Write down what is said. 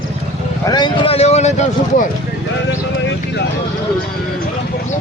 અરે ઇન્દુલા લેવાના તાર સુપર.